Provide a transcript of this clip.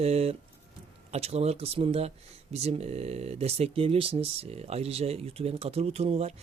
Açıklamalar kısmında bizim destekleyebilirsiniz. Ayrıca YouTube'un katıl butonu var.